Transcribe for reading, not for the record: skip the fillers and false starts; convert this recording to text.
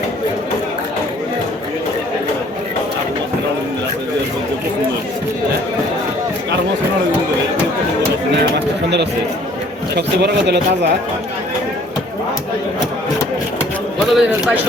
না, মাছটা সুন্দর আছে। সবচেয়ে বড় কথা হলো তাজা। কত? 400।